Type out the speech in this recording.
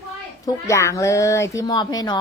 ทุกอย่างเลยที่มอบให้น้อง